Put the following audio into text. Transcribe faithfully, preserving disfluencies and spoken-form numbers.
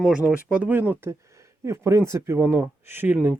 Можна ось подвинути, і в принципі воно щільненько.